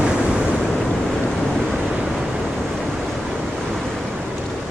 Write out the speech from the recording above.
(no speech)